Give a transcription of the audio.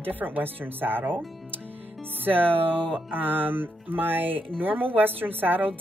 Different Western saddle. So my normal Western saddle,